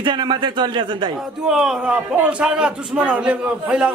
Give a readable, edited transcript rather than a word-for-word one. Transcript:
दुईजना मात्रै चलिरहेछन् दाइ। त्यो पवल शाहका दुश्मनहरूले फैलाएको।